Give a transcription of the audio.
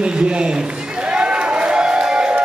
James.